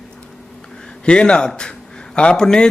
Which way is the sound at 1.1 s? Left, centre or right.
Centre.